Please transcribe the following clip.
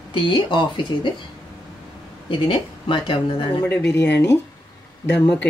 തീ ഓഫ് ചെയ്ത് ഇതിനെ മാറ്റാവുന്നതാണ്. നമ്മുടെ ബിരിയാണി ദമ്മൊക്കെ.